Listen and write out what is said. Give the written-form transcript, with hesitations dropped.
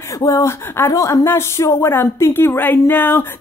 Well, I'm not sure what I'm thinking right now.